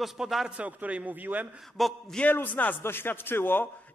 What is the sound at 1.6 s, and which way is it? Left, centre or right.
Speech, centre.